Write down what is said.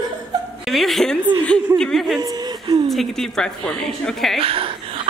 Give me your hands. Give me your hands. Take a deep breath for me, okay?